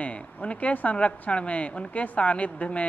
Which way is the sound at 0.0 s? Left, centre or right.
Left.